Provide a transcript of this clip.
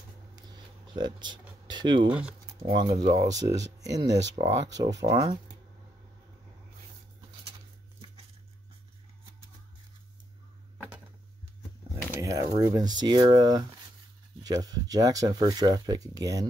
So that's two Juan Gonzalez's in this box so far. And then we have Ruben Sierra, Jeff Jackson, first draft pick again.